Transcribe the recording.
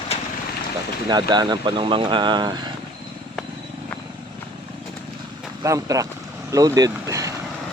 Tapos dinadaanan pa ng mga dump truck loaded.